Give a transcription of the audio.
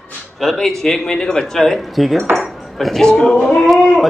चलो भाई 6 महीने का बच्चा है। ठीक है। 25 किलो का।